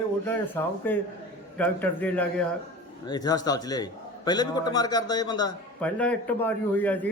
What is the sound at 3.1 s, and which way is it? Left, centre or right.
A man's voice, centre.